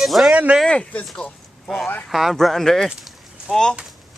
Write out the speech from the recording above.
Randy! Physical. Hi, Randy. Paul.